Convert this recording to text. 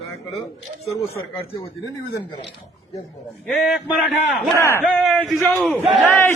सर्व सरकारच्या वतीने निवेदन करा. Yes, madam. एक मराठा, जय जिजाऊ. जय.